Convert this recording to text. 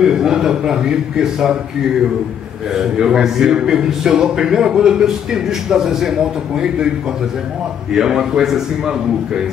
Pergunta para mim, porque sabe que eu sou recebo. Pergunto se eu, a primeira coisa, eu penso se tem o disco da Zezé Motta com ele, com a Zezé Motta. E é uma coisa assim maluca. Em